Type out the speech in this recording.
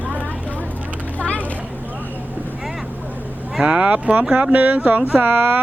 ครับ พร้อมครับ หนึ่ง สอง สาม